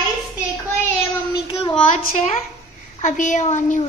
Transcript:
Guys देखो ये mummy की वॉच है, अभी ये ऑन ही।